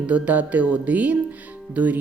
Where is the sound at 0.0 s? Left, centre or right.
Right.